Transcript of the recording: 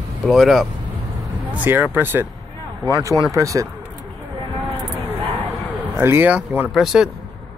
Blow it up. No. Sierra, press it. No. Why don't you want to press it? Because I don't want to be bad. Aaliyah, you want to press it?